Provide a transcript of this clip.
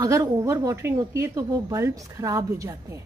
अगर over watering होती है तो वो बल्ब्स खराब हो जाते हैं।